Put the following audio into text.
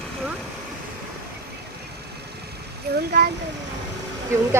घेऊन काय? घेऊन.